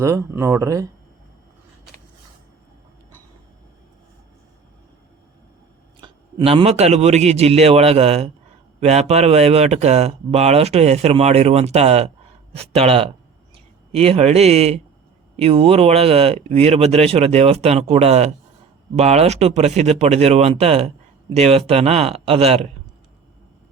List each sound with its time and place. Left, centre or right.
0.0 s speech: centre
6.0 s speech: right